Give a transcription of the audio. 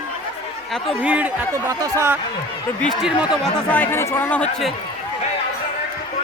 এত ভিড়, এত বাতাসা, বৃষ্টির মতো বাতাসা এখানে ছড়ানো হচ্ছে।